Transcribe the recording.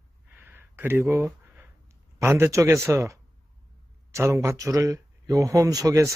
그리고 반대쪽에서 자동 밧줄을 요 홈 속에서.